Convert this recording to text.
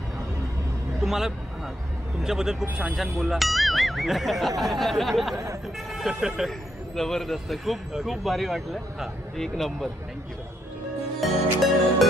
तुम्हाला हां, तुमच्याबद्दल खूप छान छान बोलला. जबरदस्त, खूप खूप भारी वाटलं. एक number. Thank you.